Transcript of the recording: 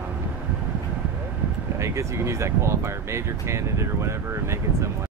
I guess you can use that qualifier, major candidate or whatever, and make it somewhat.